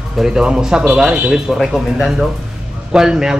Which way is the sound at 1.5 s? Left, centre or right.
Centre.